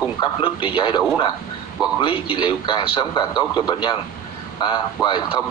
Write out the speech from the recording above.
Cung cấp nước điện giải đủ nè, vật lý trị liệu càng sớm càng tốt cho bệnh nhân. Và thông.